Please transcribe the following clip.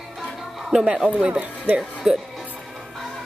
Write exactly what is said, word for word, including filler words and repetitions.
No, Matt, all the way back. There, good.